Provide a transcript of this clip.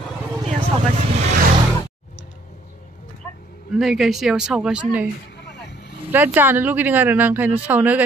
सावगासिनो नै गाइस, इयाव सावगासिनो नै। बिराद जानो लुगैदों आरोना, ओंखायनो सावनो।